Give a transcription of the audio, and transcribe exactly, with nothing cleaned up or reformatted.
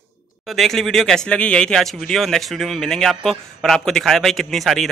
तो देख ली वीडियो कैसी लगी, यही थी आज की video. Next video में मिलेंगे आपको, और आपको दिखाया भाई कितनी सारी।